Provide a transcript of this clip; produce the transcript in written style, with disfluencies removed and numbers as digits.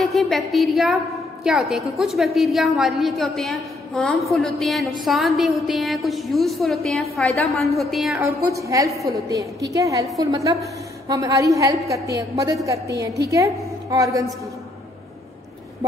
देखें बैक्टीरिया क्या होते हैं कि कुछ बैक्टीरिया हमारे लिए क्या होते हैं, हार्मफुल होते हैं, नुकसानदेह होते हैं, कुछ यूजफुल होते हैं, फ़ायदेमंद होते हैं और कुछ हेल्पफुल होते हैं, ठीक है। हेल्पफुल मतलब हमारी हेल्प करते हैं, मदद करते हैं, ठीक है, ऑर्गन्स की।